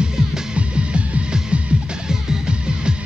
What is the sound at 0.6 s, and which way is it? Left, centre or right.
Music, right.